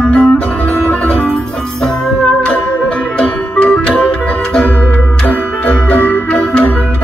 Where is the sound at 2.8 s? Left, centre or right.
Centre.